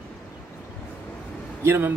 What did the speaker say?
Yuh nuh memba.